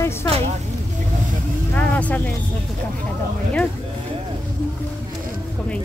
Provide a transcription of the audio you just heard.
É isso aí. Na nossa mesa do café da manhã.